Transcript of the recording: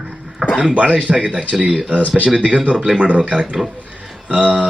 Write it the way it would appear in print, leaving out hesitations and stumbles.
ನನಗೆ ಭಾಳ ಇಷ್ಟ ಆಗಿತ್ತು ಆ್ಯಕ್ಚುಲಿ, ಸ್ಪೆಷಲಿ ದಿಗಂತ್ ಅವ್ರು ಪ್ಲೇ ಮಾಡಿರೋ ಕ್ಯಾರೆಕ್ಟ್ರು.